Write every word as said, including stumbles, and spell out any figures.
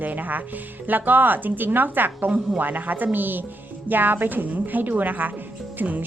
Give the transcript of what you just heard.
เลยนะคะ แล้วก็จริงๆ นอกจากตรงหัวนะคะ จะมียาวไปถึงให้ดูนะคะ ถึง